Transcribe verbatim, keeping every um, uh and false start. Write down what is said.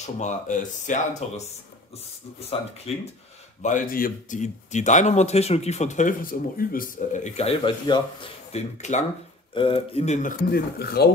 Schon mal äh, sehr interessant klingt, weil die, die, die Dynamo-Technologie von Teufel ist immer übelst äh, geil, weil die ja den Klang äh, in den, in den Raum